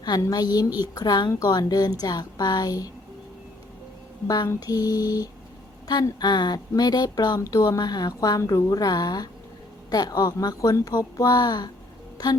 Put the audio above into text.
หันมายิ้มอีกครั้งก่อนเดินจากไป บางที ท่านอาจไม่ได้ปลอมตัวมาหาความหรูหรา แต่ออกมาค้นพบว่า ท่าน